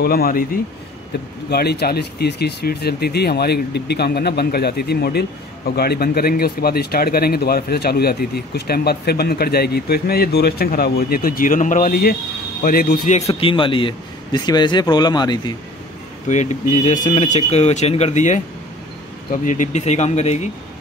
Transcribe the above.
Problem आ रही थी, जब गाड़ी 40-30 की स्पीड से चलती थी हमारी डिब्बी काम करना बंद कर जाती थी मॉड्यूल, और गाड़ी बंद करेंगे उसके बाद स्टार्ट करेंगे दोबारा फिर से चालू हो जाती थी, कुछ टाइम बाद फिर बंद कर जाएगी। तो इसमें ये दो रजिस्टर ख़राब हो रही थी, एक तो 0 नंबर वाली है और एक दूसरी 103 वाली है, जिसकी वजह से प्रॉब्लम आ रही थी। तो ये रजिस्टर मैंने चेंज कर दी है, तो अब ये डिब्बी सही काम करेगी।